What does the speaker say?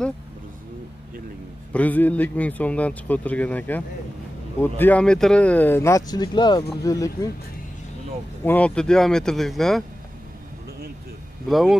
150 ming. 150 ming so'mdan chiqib o'tirgan ekan. Bu diametri nechiliklar 150 ming? 16. 16 diametrliklar. Bular 14. Bular.